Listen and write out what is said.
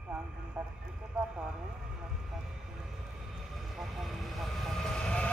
Jan Zimbarski Batory, ze stacji Bohumil.